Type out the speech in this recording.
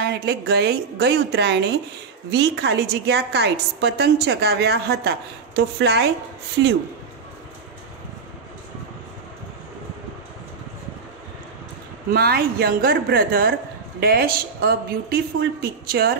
એટલે ગઈ ઉત્તરાયણે વી ખાલી જગ્યા કાઇટ્સ, પતંગ ચગાવ્યા હતા. તો fly, flew. My younger brother dash a beautiful picture.